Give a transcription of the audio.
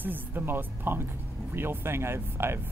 This is the most punk real thing I've